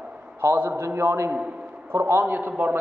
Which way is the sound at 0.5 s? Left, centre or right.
Right.